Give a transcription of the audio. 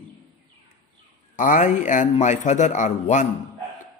I and my Father are one.